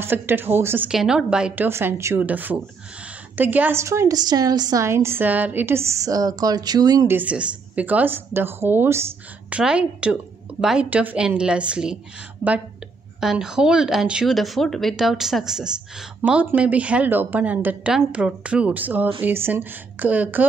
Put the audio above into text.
Affected horses cannot bite off and chew the food. The gastrointestinal signs are, it is called chewing disease because the horse try to bite off endlessly but and hold and chew the food without success. Mouth may be held open and the tongue protrudes or is in curled.